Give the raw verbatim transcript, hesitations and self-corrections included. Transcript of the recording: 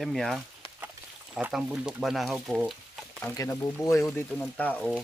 At ang bundok Banahaw po, ang kinabubuhay ho dito ng tao.